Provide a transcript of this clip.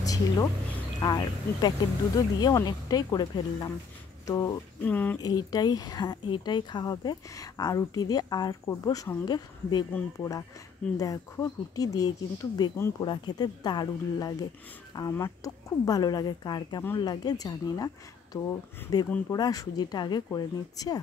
ছিল, আর প্যাকেট দুধও দিয়ে অনেকটাই করে ফেললাম। তো এইটাই খাওয়া হবে আর রুটি দিয়ে, আর করব সঙ্গে বেগুন পোড়া। দেখো রুটি দিয়ে কিন্তু বেগুন পোড়া খেতে দারুণ লাগে, আমার তো খুব ভালো লাগে, কার কেমন লাগে জানি না। তো বেগুন পোড়া আর সুজিটা আগে করে নিচ্ছি।